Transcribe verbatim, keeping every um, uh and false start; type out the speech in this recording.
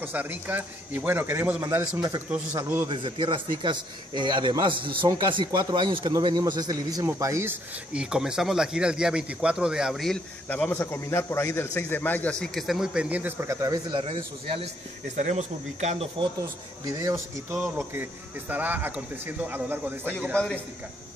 Costa Rica y bueno, queremos mandarles un afectuoso saludo desde tierras ticas. Eh, además, son casi cuatro años que no venimos a este lindísimo país y comenzamos la gira el día veinticuatro de abril, la vamos a culminar por ahí del seis de mayo, así que estén muy pendientes porque a través de las redes sociales estaremos publicando fotos, videos y todo lo que estará aconteciendo a lo largo de esta gira Oye, compadre, artística.